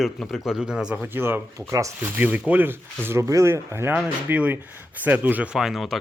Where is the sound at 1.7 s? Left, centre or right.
Right.